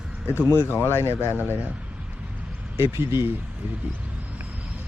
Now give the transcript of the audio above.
ไอ้ถุงมือของอะไรเนี่ยแบรนด์อะไรนะ APD APD.